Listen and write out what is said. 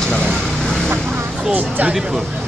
지나가요. So beautiful.